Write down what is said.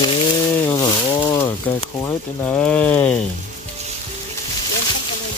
Ôi dồi ôi, cây khô hết thế này.